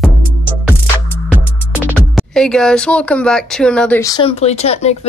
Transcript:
Hey guys, welcome back to another Simply Technic